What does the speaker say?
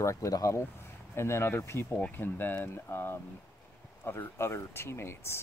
Directly to Hudl, and then other people can then other teammates.